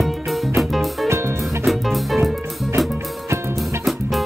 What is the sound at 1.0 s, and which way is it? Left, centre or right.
Music, right.